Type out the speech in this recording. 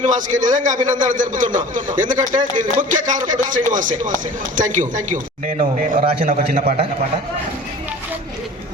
శ్రీనివాస్కి నిజంగా అభినందనలు తెలుపుతున్నా. ఎందుకంటే దీనికి ముఖ్య కారకుడు శ్రీనివాసే. Thank you, thank you. నేను రాసిన ఒక చిన్న పాట.